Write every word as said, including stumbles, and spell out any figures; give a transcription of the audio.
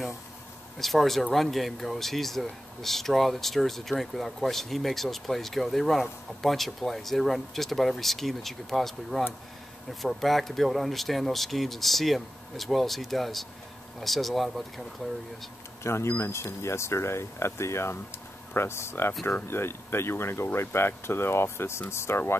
You know, as far as their run game goes, he's the, the straw that stirs the drink without question. He makes those plays go. They run a, a bunch of plays. They run just about every scheme that you could possibly run. And for a back to be able to understand those schemes and see them as well as he does, uh, says a lot about the kind of player he is. John, you mentioned yesterday at the um, press after that, that you were gonna go right back to the office and start watching.